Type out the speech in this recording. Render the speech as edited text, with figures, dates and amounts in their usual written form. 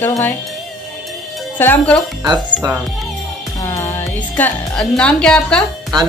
करो हाय, सलाम करो। अस्सलाम। हाँ, इसका नाम क्या है आपका?